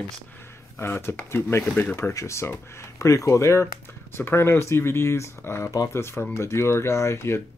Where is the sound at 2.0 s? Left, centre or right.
Left.